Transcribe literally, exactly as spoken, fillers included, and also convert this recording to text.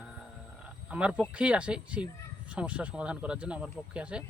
আমার পক্ষেই আসে, সেই সমস্যার সমাধান করার জন্য আমার পক্ষে আসে।